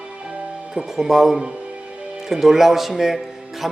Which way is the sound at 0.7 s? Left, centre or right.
Centre.